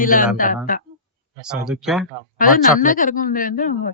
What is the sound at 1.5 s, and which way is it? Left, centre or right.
Speech, centre.